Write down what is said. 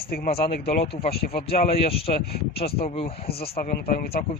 Z tych mazanych do lotu właśnie w oddziale jeszcze, przez to był zostawiony, tak mówię, całkowicie.